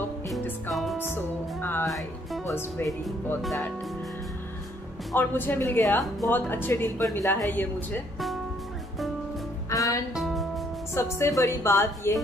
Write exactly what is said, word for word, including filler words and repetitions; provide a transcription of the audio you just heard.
In discount, so I was ready for that और मुझे मिल गया, बहुत अच्छे डील पर मिला है ये मुझे। एंड सबसे बड़ी बात ये।